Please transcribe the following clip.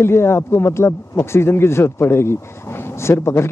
लिए आपको मतलब ऑक्सीजन की ज़रूरत पड़ेगी, सिर पकड़।